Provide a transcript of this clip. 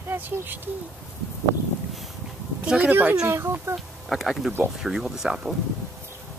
That's huge teeth. It's not gonna bite you. I hold the? I can do both. Here, you hold this apple.